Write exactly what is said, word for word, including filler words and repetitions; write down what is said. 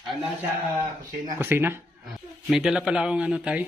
Ah, nasa uh, kusina. Kusina? May dala pala akong ano, tay.